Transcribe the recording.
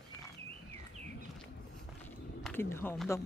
กลิ่นหอมดอก